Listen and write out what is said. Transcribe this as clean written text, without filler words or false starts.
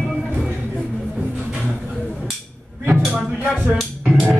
Pinche Mandu Jackson.